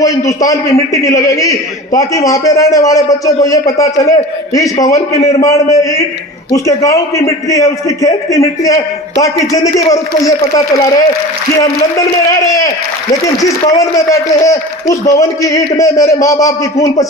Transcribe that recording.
वो हिंदुस्तान की मिट्टी की लगेगी, ताकि वहां पे रहने वाले बच्चे को ये पता चले इस भवन के निर्माण में ईंट उसके गांव की मिट्टी है, उसकी खेत की मिट्टी है, ताकि जिंदगी भर उसको ये पता चला रहे कि हम लंदन में रह रहे हैं, लेकिन जिस भवन में बैठे हैं उस भवन की ईंट में मेरे माँ बाप की खून।